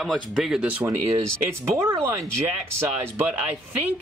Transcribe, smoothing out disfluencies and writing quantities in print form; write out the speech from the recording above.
Much bigger this one is. It's borderline Jack size, but I think